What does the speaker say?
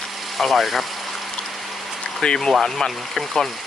อร่อยครับ ครีมหวานมันเข้มข้น